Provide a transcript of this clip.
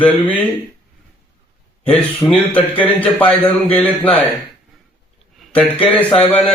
दलवी हे सुनील तटकरेंचे पाय धरून गेलेत नाही. तटकरे साहेबांना.